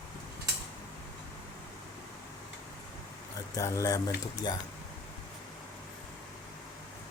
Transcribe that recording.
อาจารย์แรมเป็นทุกอย่าง